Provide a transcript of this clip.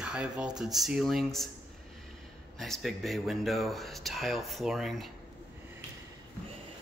High vaulted ceilings, nice big bay window, tile flooring.